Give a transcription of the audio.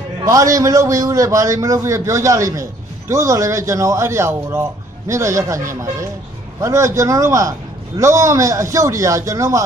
ဘာတွေမလုပ်ဘူးလဲဘာတွေမလုပ်ဘူးလဲပြောကြလိမ့်မယ်။သို့တော်လည်းပဲကျွန်တော်အဲ့ဒီဟာကိုတော့မြင့်တော်ရက်ခံနေပါတယ်။ဘာလို့ကျွန်တော်တို့မှာလုံးဝမယ်အရှုပ်တရားကျွန်တော်မှ။